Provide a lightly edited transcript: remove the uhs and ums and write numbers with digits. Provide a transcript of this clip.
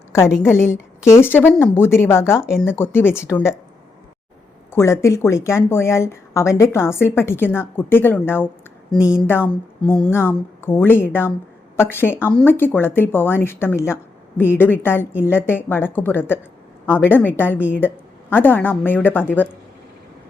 കരിങ്കല്ലിൽ കേശവൻ നമ്പൂതിരി വക എന്ന് കൊത്തിവെച്ചിട്ടുണ്ട്. കുളത്തിൽ കുളിക്കാൻ പോയാൽ അവന്റെ ക്ലാസ്സിൽ പഠിക്കുന്ന കുട്ടികളുണ്ടാവും. നീന്താം, മുങ്ങാം, കൂളിയിടാം. പക്ഷേ അമ്മയ്ക്ക് കുളത്തിൽ പോവാൻ ഇഷ്ടമില്ല. വീട് വിട്ടാൽ ഇല്ലത്തെ വടക്കുപുറത്ത്, അവിടം വിട്ടാൽ വീട്. അതാണ് അമ്മയുടെ പതിവ്.